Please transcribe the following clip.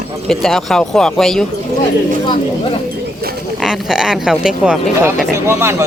เป็นแต่เอาเขาคอกไว้อยู่ อ่านเขาแต่คอกนี่คอกกันได้